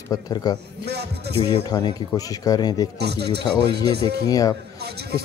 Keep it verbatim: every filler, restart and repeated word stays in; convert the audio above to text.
पत्थर का, जो ये उठाने की कोशिश कर रहे हैं। देखते हैं कि ये उठा, और ये देखिए आप किस।